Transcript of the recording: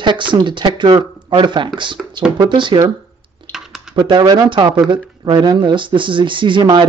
Detect some detector artifacts. So we'll put this here, put that right on top of it, right on this. This is a cesium